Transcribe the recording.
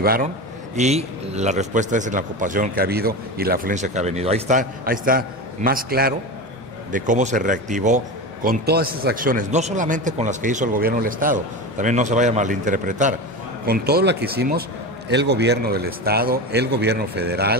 Y la respuesta es en la ocupación que ha habido y la afluencia que ha venido. Ahí está más claro de cómo se reactivó con todas esas acciones, no solamente con las que hizo el gobierno del Estado, también no se vaya a malinterpretar, con todo lo que hicimos el gobierno del Estado, el gobierno federal.